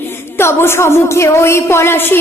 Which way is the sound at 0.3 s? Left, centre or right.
Left.